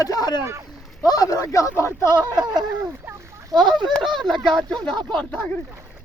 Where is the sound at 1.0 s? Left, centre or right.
Left.